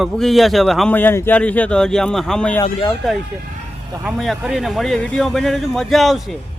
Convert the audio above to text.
પૂગી ગયા છે. હવે હામૈયાની તૈયારી છે, તો હજી આમાં હામૈયા આગળ આવતા હશે, તો હામૈયા કરીને મળીએ. વિડીયો બને રહેજો, મજા આવશે.